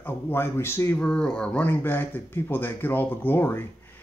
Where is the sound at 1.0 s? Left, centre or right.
Centre.